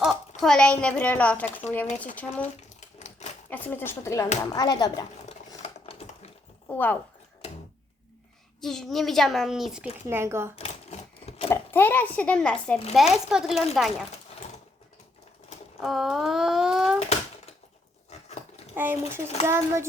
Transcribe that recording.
O, kolejny bryloczek czuję, wiecie czemu? Ja sobie też podglądam, ale dobra. Wow. Dziś nie widziałam nic pięknego. Dobra, teraz 17, bez podglądania. O. Ej, muszę zgadnąć.